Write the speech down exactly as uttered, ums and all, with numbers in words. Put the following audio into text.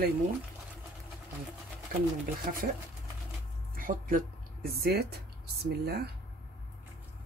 ليمون، نكمل بالخفق. أحط الزيت، بسم الله.